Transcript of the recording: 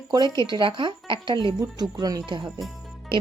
করে কেটে রাখা একটা লেবুর টুকরো নিতে হবে।